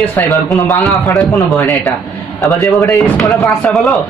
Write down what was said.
Fibre, কোনো ভাঙা ফাটার কোনো ভয় নেই এটা। আবার যেভাবে এটা ইউজ করে বাচ্চা ভালো।